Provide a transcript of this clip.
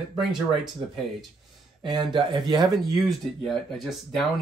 It brings you right to the page. And if you haven't used it yet, I just down